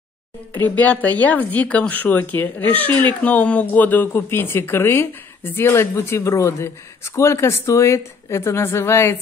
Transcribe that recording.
Ребята, я в диком шоке. Решили к Новому году купить икры, сделать бутерброды. Сколько стоит? Это называется.